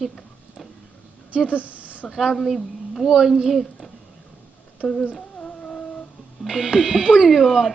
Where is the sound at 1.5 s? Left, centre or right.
Right.